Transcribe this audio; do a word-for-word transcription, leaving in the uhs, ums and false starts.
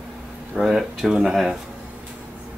Right at two and a half.